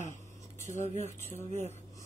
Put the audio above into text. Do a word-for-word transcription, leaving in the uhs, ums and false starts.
Человек, человек.